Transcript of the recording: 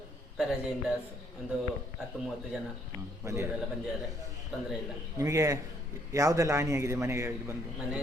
ಪೆರಾಜೆಯಿಂದ ಒಂದು 10-30 ಜನ ಹುಡುಗರೆಲ್ಲ ಬಂದಿದ್ದಾರೆ, ತೊಂದರೆ ಇಲ್ಲ. ನಿಮಗೆ ಯಾವುದೆಲ್ಲ ಹಾನಿಯಾಗಿದೆ ಮನೆಗೆ ಇಲ್ಲಿ ಬಂದು? ಮನೆ.